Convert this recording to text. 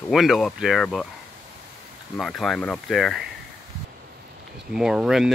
The window up there, but I'm not climbing up there. There's more remnants.